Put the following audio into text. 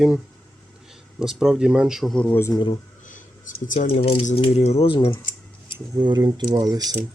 Він насправді меншого розміру. Спеціально вам замірюю розмір, щоб ви орієнтувалися.